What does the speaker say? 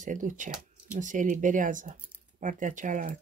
Se duce, nu se eliberează partea cealaltă.